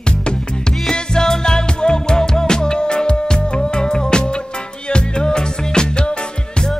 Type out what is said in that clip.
Is all I want. Your love, sweet love, sweet love.